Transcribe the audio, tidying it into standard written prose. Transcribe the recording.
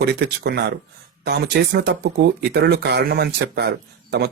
కొని తెచ్చుకున్నారు. తాము చేసిన తప్పుకు ఇతరులు కారణమని చెప్పారు. తమ